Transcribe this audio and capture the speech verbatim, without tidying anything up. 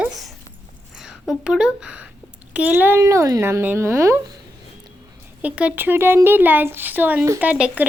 ఇప్పుడు కేరళలో ఉన్నాం మేము. ఇక్కడ చూడండి, లైట్స్తో అంతా డెకరేట్.